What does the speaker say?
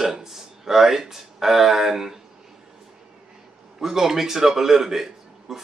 Right? And we're gonna mix it up a little bit.